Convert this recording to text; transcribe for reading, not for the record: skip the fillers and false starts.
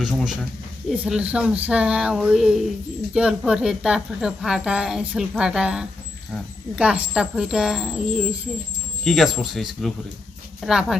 সমস্যা? স্কুলের সমস্যা ওই জল পড়ে, তারপরে ফাটা, স্কুল ফাটা। গাছটা ফইটা ইয়ে হয়েছে। কি গাছ পড়ছে স্কুলের উপরে? রাবার।